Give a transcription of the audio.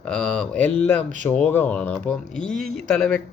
എല്ലാം ശോകമാണ്. അപ്പം ഈ തല.